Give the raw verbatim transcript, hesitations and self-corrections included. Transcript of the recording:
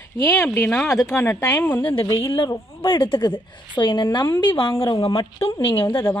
ஏன் அப்படின்னா அதுக்கான டைம் வந்து இந்த வெயிலில் ரொம்ப எடுத்துக்குது. ஸோ என்னை நம்பி வாங்குறவங்க மட்டும் நீங்கள் வந்து அதை.